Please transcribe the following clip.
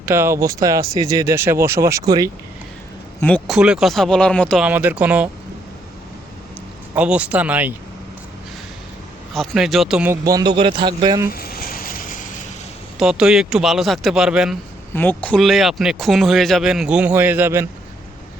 একটা অবস্থায় আছি যে দেশে বসবাস করি, মুখ খুলে কথা বলার মতো আমাদের কোনো অবস্থা নাই। আপনি যত মুখ বন্ধ করে থাকবেন ততই একটু ভালো থাকতে পারবেন। মুখ খুললেই আপনি খুন হয়ে যাবেন, গুম হয়ে যাবেন।